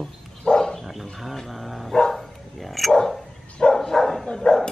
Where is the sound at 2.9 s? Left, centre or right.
Centre.